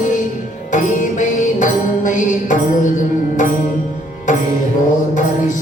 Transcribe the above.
தீமை நன்மை முழுதும் நீ. வேறோர் பரிசு.